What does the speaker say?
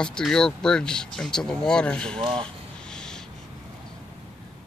Off the York Bridge into the water. The rock.